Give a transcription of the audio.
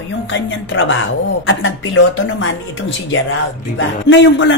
Yung kanyang trabaho. At nagpiloto naman itong si Gerald, di ba? Ngayon ko lang